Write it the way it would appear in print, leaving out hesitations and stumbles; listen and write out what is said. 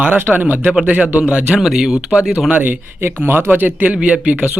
महाराष्ट्र आणि मध्य प्रदेश या दोन राज्यांमध्ये उत्पादित होणारे एक महत्त्वाचे तेलबिया पीक असून.